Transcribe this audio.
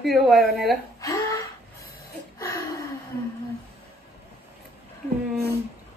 पिरो भयो भनेर।